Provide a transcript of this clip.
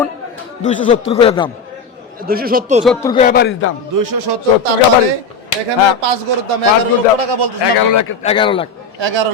270 করে দাম। 270। 70 করে বাড়ির দাম। 270। তার মানে এখানে 5 গরুর দাম 11 লক্ষ টাকা বলতেছেন। 11 লাখ, 11 লাখ। 11।